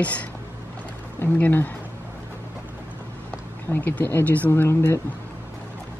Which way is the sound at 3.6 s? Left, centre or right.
Left.